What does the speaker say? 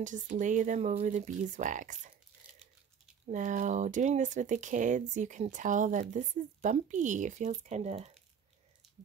Just lay them over the beeswax. Now, doing this with the kids, you can tell that this is bumpy. It feels kind of